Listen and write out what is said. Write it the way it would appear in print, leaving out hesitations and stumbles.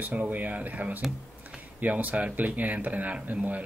Solo voy a dejarlo así y vamos a dar clic en entrenar el modelo.